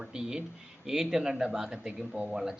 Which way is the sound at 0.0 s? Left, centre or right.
Centre.